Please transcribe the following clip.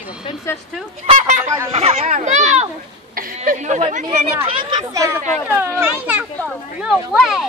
Princess too? No! You know what we need What kind of cake is that? Pineapple. No way.